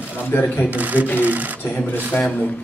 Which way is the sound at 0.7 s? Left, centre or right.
Right.